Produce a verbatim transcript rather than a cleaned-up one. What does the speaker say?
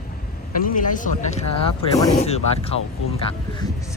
อันนี้มีไลฟ์สดนะครับผู้ใดว่าในซื้อบัตรเข้ากลุ่มกับ